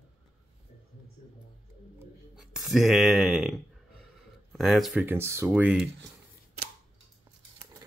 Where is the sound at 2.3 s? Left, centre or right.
Centre.